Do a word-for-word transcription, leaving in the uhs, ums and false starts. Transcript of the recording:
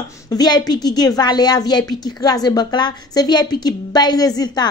V I P ki gen valè a, V I P ki kraze bank la, se V I P ki bay rezilta.